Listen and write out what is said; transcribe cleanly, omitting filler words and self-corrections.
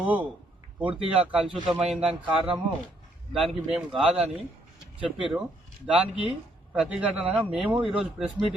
పూర్తిగా కలుషితమైన దానికి కారణము దానికి మేము కాదని చెప్పారు. దానికి ప్రతిఘటనగా మేము ఈరోజు ప్రెస్ మీట్.